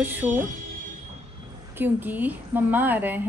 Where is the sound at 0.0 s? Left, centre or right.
Centre.